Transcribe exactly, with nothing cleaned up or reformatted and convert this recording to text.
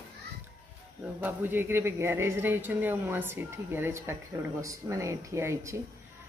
ବାବୁ ଯାଇକିରି ଏବେ ଗ୍ୟାରେଜରେ ହେଇଛନ୍ତି ଆଉ ମୁଁ ଆସି ଏଠି ଗ୍ୟାରେଜ ପାଖରେ ଗୋଟେ ବସି ମାନେ ଠିଆ ହେଇଛି।